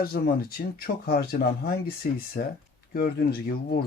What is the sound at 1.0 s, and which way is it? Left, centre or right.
Speech, left.